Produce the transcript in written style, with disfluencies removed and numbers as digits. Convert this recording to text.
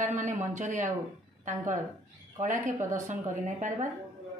ମାନେ ମଞ୍ଚରେ ଆଉ ତାଙ୍କର୍ କଳାକେ ପ୍ରଦର୍ଶନ କରି ନାଇଁ ପାରବାର୍।